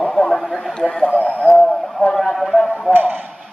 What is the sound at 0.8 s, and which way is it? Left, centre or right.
Speech, left.